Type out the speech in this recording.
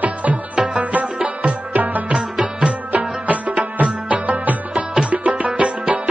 (no speech)